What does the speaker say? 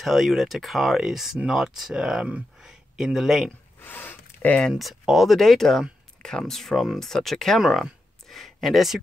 Tell you that the car is not in the lane. And all the data comes from such a camera. And as you